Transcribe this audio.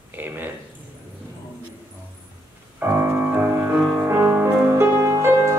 Amen.